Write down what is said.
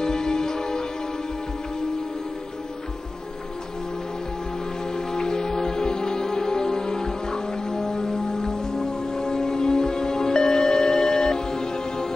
(no speech)